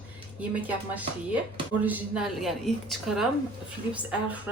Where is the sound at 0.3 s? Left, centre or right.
Centre.